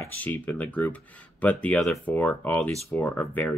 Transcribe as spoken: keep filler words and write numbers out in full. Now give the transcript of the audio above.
Sheep in the group, but the other four, all these four are very